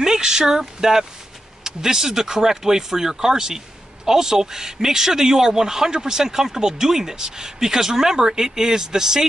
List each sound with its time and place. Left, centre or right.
0.0 s speech: centre